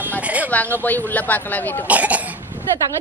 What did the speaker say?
வாங்க போய் உள்ள பார்க்கலாம் வீட்டுக்குள்ள.